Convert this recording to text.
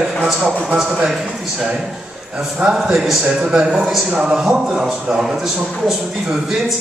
Maatschappij kritisch zijn en vraagtekens zetten bij wat is hier nou aan de hand in Amsterdam. Het is zo'n conservatieve wind.